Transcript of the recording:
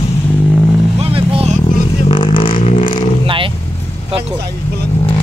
ว่าไม่พอเหรอคนละเที่ยว ไหน ก็ ใส่คนละ